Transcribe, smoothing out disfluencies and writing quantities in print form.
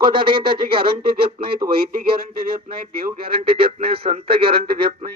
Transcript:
त्या ठिकाणी त्याची गॅरंटी देत नाहीत, वैद्य गॅरंटी देत नाही, देव गॅरंटी देत नाही, संत गॅरंटी देत नाही.